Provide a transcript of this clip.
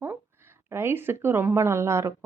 ரைஸுக்கு ரொம்ப நல்லாயிருக்கும்.